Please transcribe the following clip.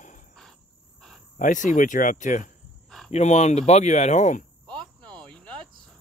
I see what you're up to. You don't want them to bug you at home. Fuck no, you nuts?